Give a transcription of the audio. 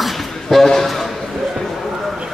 5.